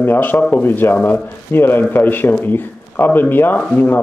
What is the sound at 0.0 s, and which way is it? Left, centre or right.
Speech, left.